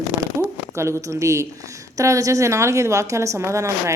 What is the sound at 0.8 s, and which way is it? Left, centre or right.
A woman's voice, right.